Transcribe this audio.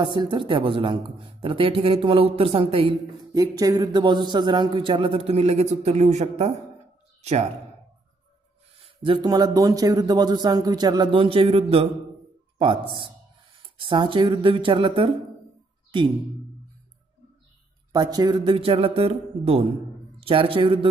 असेल तर त्या बाजूला अंक. तर आता या ठिकाणी तुम्हाला उत्तर सांगता येईल. 1च्या विरुद्ध बाजूचा जर अंक विचारला तर तुम्ही लगेच उत्तर लिहू शकता 4. जर तुम्हाला 2च्या विरुद्ध बाजूचा अंक विचारला, 2च्या विरुद्ध 5, 6च्या विरुद्ध विचारला तर 3, 5च्या विरुद्ध विचारला तर 2, 4च्या विरुद्ध.